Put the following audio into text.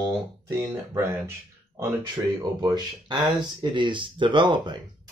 Thin branch on a tree or bush as it is developing.